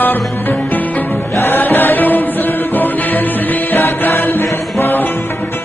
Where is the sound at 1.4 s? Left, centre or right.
Left.